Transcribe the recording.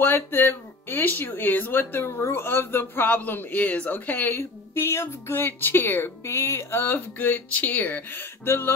What the issue is, what the root of the problem is, okay? Be of good cheer. Be of good cheer. The